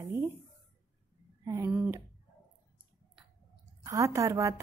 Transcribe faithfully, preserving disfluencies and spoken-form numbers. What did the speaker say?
And ఆ తర్వాత.